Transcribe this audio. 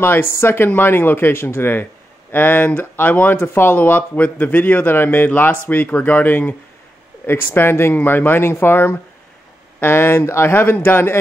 My second mining location today, and I wanted to follow up with the video that I made last week regarding expanding my mining farm, and I haven't done